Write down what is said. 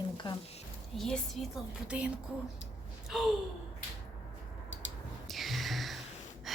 Є світло в будинку.